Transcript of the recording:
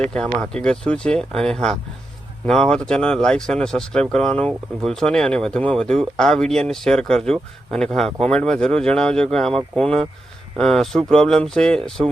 કે આમાં હકીકત શું છે. અને હા, નવા હો તો ચેનલ લાઇક્સ અને સબસ્ક્રાઈબ કરવાનું ભૂલશો નહીં અને વધુમાં વધુ આ વિડીયોને શેર કરજો. અને હા, કોમેન્ટમાં જરૂર જણાવજો કે આમાં કોણ શું પ્રોબ્લેમ છે, શું.